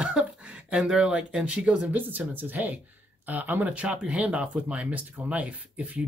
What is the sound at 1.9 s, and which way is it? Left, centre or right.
Speech, right.